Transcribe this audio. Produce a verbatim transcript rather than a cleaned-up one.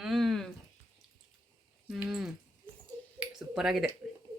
ಹ್ಞೂ ಹ್ಞೂ ಸೂಪರಾಗಿದೆ.